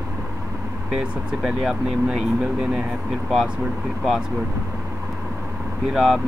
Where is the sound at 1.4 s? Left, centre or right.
Centre.